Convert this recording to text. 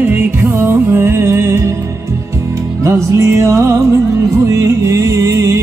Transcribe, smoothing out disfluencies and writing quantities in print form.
Kame Nazliya min bûyî.